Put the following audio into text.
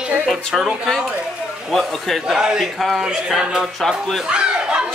A turtle cake? What? Okay, it's got pecans, caramel, chocolate.